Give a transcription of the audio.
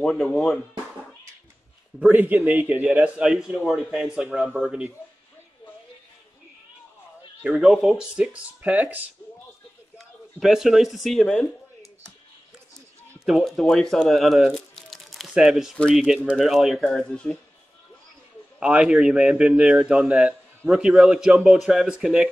1-1. Break it naked. Yeah, that's. I usually don't wear any pants like Ron Burgundy. Here we go, folks. 6 packs. Bester, nice to see you, man. The wife's on a savage spree getting rid of all your cards, is she? I hear you, man. Been there, done that. Rookie Relic Jumbo Travis Konecny.